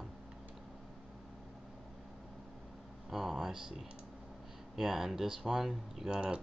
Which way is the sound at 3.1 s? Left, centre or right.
Centre.